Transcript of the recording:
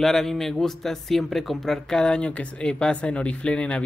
A mí me gusta siempre comprar cada año que pasa en Oriflame en Navidad.